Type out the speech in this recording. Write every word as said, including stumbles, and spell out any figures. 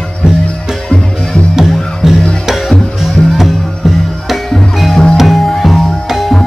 (no speech)